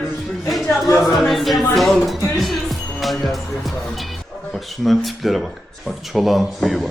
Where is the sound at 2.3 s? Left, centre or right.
Centre.